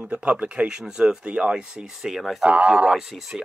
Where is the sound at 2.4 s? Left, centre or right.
Right.